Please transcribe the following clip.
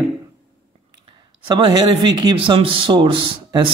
Suppose here if we keep some source S.